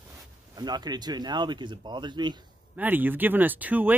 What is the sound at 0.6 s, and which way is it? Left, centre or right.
Speech, centre.